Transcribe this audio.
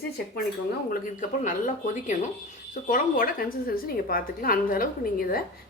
Check பண்ணிக்கோங்க. உங்களுக்கு இதுக்கப்புறம் நல்லா கொதிக்கணும். ஸோ குழம்போட கன்சிஸ்டன்சி நீங்கள் பார்த்துக்கலாம். அந்த அளவுக்கு நீங்கள் இதை